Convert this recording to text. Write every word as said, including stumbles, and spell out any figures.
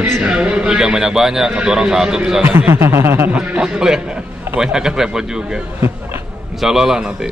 Tapi jangan banyak-banyak, satu orang satu misalnya. Banyak kan repot juga. Insya Allah lah nanti.